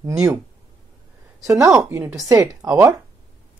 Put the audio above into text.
new. So now you need to set our